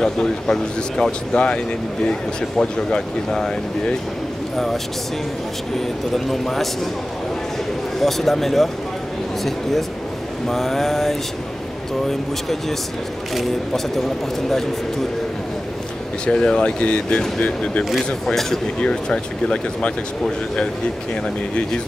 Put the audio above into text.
Jogadores, para os scouts da NBA, que você pode jogar aqui na NBA? Ah, eu acho que sim, acho que estou dando meu máximo. Posso dar melhor, com certeza, mas estou em busca disso, que possa ter alguma oportunidade no futuro. He said that like the reason for him to be here is trying to get like as much exposure as he can. I mean, he's